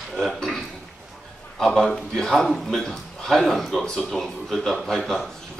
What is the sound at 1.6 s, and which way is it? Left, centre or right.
A man's voice, centre.